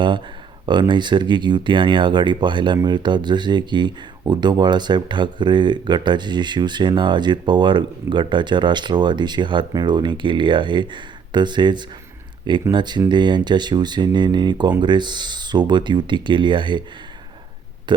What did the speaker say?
अनैसर्गिक युती आणि आघाडी पाहायला मिळतात. जसे की उद्धव बाळासाहेब ठाकरे गटाची शिवसेना अजित पवार गटाच्या राष्ट्रवादीशी हातमिळवणी केली आहे. तसेच एकनाथ शिंदे यांच्या शिवसेनेने काँग्रेससोबत युती केली आहे.